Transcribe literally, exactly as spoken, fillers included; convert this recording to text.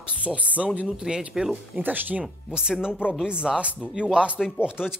Absorção de nutriente pelo intestino. Você não produz ácido e o ácido é importante.